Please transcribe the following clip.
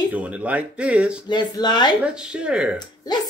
Doing it like this. Let's like. Let's share. Let's